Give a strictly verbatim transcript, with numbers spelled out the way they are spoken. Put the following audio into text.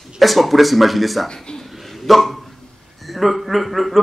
Est-ce qu'on pourrait s'imaginer ça? Donc, le, le, le, le